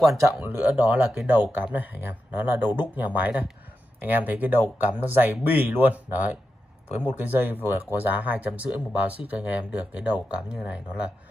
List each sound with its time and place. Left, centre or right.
0.4 s speech: centre